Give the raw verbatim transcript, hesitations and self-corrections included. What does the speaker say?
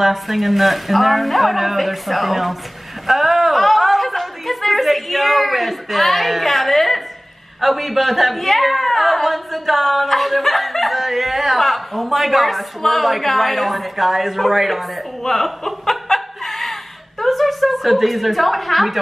Last thing in the in there? oh Um, no, I don't think no, there's something so. else. Oh, oh, oh, because there's they go ears. With it. I get it. Oh, we both have yeah. ears. Oh, one's a Donald and one's a, yeah. Wow. Oh my gosh, we're, slow, we're like guys. Right on it, guys. Right on it. Slow. Those are so cool. So these are, we don't have. We don't.